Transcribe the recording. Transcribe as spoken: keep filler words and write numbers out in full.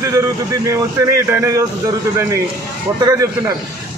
జరుగుతుంది, మేము వస్తేనే ఈ డ్రైనేజ్ వ్యవస్థ జరుగుతుందని కొత్తగా చెప్తున్నారు.